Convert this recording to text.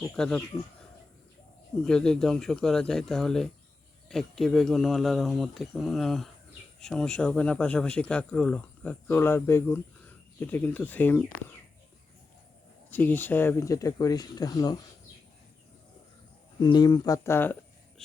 পোকা যদি ধ্বংস করা যায় তাহলে একটি বেগুনওয়ালা রহমতে কোনো সমস্যা হবে না। পাশাপাশি কাঁকরোল আর বেগুন যেটা কিন্তু সেম চিকিৎসায় আমি যেটা করি সেটা হলো নিম পাতা।